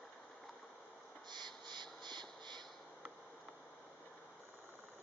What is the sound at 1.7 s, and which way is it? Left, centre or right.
Crow, right.